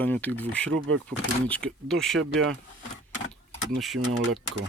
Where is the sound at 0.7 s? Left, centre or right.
Right.